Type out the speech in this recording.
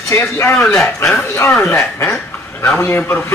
Chance. He earned that, man. He earned that, man. Now we in for the